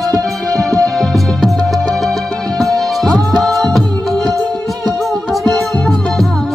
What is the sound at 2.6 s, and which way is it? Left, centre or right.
Music, centre.